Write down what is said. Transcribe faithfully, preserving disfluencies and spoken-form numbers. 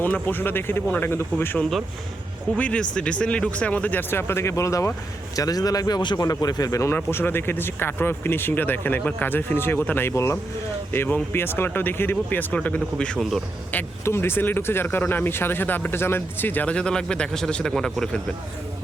ওনার পোর্শনটা দেখে দিব, ওনাটা কিন্তু খুবই সুন্দর, খুবই রিসেন্টলি ঢুকছে আমাদের, জাস্ট আপনাদেরকে বলে দেওয়া। যারা যাদের লাগবে অবশ্যই কন্ট্যাক্ট করে ফেলবেন। ওনার পোর্শনটা দেখে দিচ্ছি, কাটওয়ার্ক ফিনিশিংটা দেখেন একবার, কাজের ফিনিশিংয়ের কথা নাই বললাম। এবং পিঁয়াজ কালারটাও দেখিয়ে দিব, পিঁয়াজ কালারটা কিন্তু খুবই সুন্দর, একদম রিসেন্টলি ঢুকছে, যার কারণে আমি সাথে সাথে আপডেটটা জানিয়ে দিচ্ছি। যারা যাদের লাগবে দেখার সাথে সাথে কন্ট্যাক্ট করে ফেলবেন।